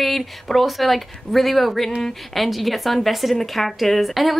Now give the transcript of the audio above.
Read, but also like really well written, and you get so invested in the characters, and it was